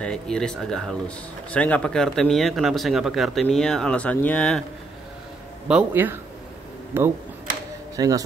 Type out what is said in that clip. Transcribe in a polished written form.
Saya iris agak halus. Saya nggak pakai artemia. Kenapa saya nggak pakai artemia? Alasannya bau ya, bau. Saya nggak